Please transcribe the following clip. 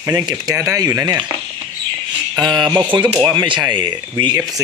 มันยังเก็บแก๊สได้อยู่นะเนี่ย บางคนก็บอกว่าไม่ใช่ VFC